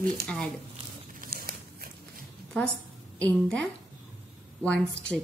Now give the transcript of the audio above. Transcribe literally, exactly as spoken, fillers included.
We add first in the one strip.